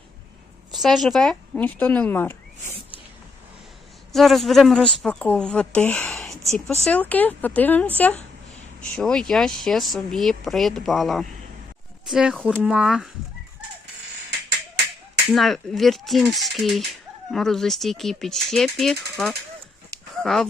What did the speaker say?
Все живе, ніхто не вмер. Зараз будемо розпаковувати ці посилки, подивимося, що я ще собі придбала. Це хурма на віртінській морозостійкій підщепі.